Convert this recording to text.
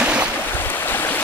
(no speech)